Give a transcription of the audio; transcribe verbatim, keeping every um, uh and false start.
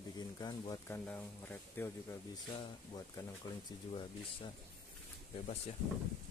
Bikinkan buat kandang reptil juga bisa, buat kandang kelinci juga bisa, bebas ya.